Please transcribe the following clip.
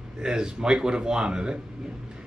As Mike would have wanted it. Yeah.